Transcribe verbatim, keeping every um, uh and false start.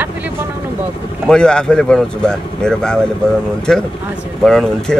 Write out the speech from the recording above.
आफूले बनाउनु भएको? म यो आफैले बनाउँछु बा, मेरो बाबाले बनाउनुहुन्थ्यो, बनाउनुहुन्थ्यो।